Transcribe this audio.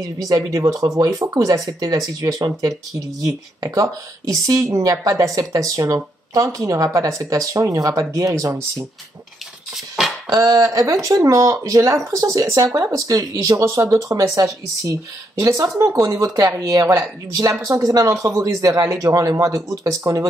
Vis-à-vis de votre voix. Il faut que vous acceptez la situation telle qu'il y est, d'accord? Ici, il n'y a pas d'acceptation. Donc, tant qu'il n'y aura pas d'acceptation, il n'y aura pas de guérison ici. Éventuellement, j'ai l'impression, c'est incroyable parce que je reçois d'autres messages ici. J'ai le sentiment qu'au niveau de carrière, voilà, j'ai l'impression que certains d'entre vous risquent de râler durant le mois de août parce qu'au niveau